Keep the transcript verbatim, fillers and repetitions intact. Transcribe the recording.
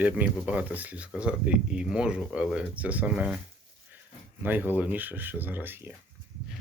Я б міг би багато слів сказати і можу, але це саме найголовніше, що зараз є.